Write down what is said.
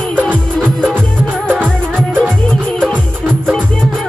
तुमसे प्यार करके, तुमसे प्यार।